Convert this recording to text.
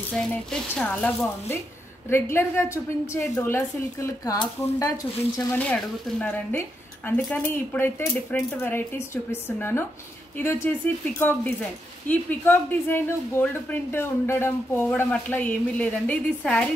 Design అయితే చాలా బాగుంది. రెగ్యులర్గా చూపించే డోలా సిల్క్లు కాకుండా చూపించమని అడుగుతున్నారండి, అందుకని ఇప్పుడైతే డిఫరెంట్ వెరైటీస్ చూపిస్తున్నాను. ఇది వచ్చేసి పికాక్ డిజైన్. ఈ peacock design gold print ఉండడం పోవడం అట్లా ఏమీ లేదండి. ఇది శారీ.